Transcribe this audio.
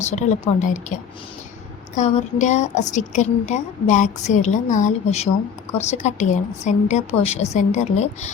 കുറച്ചുകൂടെ എളുപ്പമുണ്ടായിരിക്കുക. കവറിന്റെ സ്റ്റിക്കറിന്റെ ബാക്ക് സൈഡിൽ നാല് വശവും കുറച്ച് കട്ട് ചെയ്യണം. സെൻറ്ററിൽ.